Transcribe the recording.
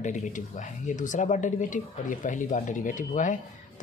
Derivative हुआ है, ये दूसरा बार डेरिवेटिव और ये पहली बार डेरिवेटिव हुआ है। तो।